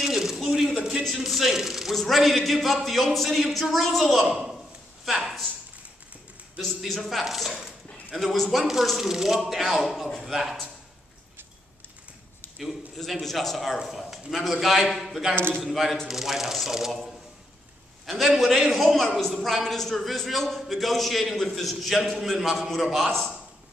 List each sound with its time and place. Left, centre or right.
0.0 s a sound: centre
1.0 s a man's voice: centre
6.6 s a man's voice: centre
7.5 s dog: centre
8.3 s a man's voice: centre
12.5 s a man's voice: centre
15.3 s a man's voice: right
15.6 s a man's voice: centre
18.0 s a man's voice: centre